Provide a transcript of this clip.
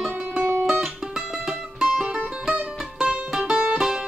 (no speech)